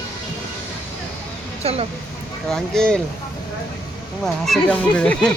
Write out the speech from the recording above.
চলো। আঙ্কেল, তোমার হাসি কেমন করে?